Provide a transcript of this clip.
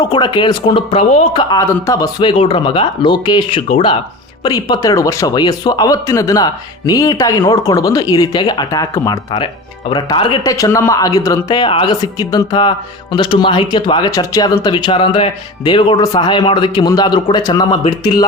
ಕೂಡ ಕೇಳಿಸ್ಕೊಂಡು ಪ್ರವೋಕ ಆದಂಥ ಬಸವೇಗೌಡರ ಮಗ ಲೋಕೇಶ್ ಗೌಡ, ಬರೀ 22 ವರ್ಷ ವಯಸ್ಸು, ಅವತ್ತಿನ ದಿನ ನೀಟಾಗಿ ನೋಡ್ಕೊಂಡು ಬಂದು ಈ ರೀತಿಯಾಗಿ ಅಟ್ಯಾಕ್ ಮಾಡ್ತಾರೆ. ಅವರ ಟಾರ್ಗೆಟೇ ಚೆನ್ನಮ್ಮ ಆಗಿದ್ರಂತೆ. ಆಗ ಸಿಕ್ಕಿದ್ದಂಥ ಒಂದಷ್ಟು ಮಾಹಿತಿ ಅಥವಾ ಆಗ ಚರ್ಚೆ ಆದಂಥ ವಿಚಾರ ಅಂದರೆ, ದೇವೇಗೌಡರು ಸಹಾಯ ಮಾಡೋದಕ್ಕೆ ಮುಂದಾದರೂ ಕೂಡ ಚೆನ್ನಮ್ಮ ಬಿಡ್ತಿಲ್ಲ.